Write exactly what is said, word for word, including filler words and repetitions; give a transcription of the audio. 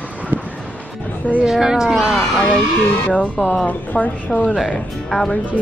食嘢啦！我哋叫咗個 pork shoulder aubergine。